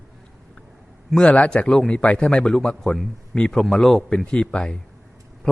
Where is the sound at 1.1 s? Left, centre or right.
Centre.